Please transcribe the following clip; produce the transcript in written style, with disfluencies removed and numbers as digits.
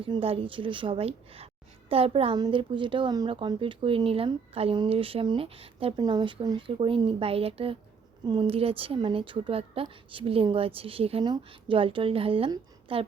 এখানে দাঁড়িয়েছিল সবাই। তারপর আমাদের পুজোটাও আমরা কমপ্লিট করে নিলাম কালী মন্দিরের সামনে। তারপর নমস্কার নমস্কার করে বাইরে একটা মন্দির আছে, মানে ছোটো একটা শিবলিঙ্গ আছে, সেখানেও জল টল ঢাললাম। তারপর।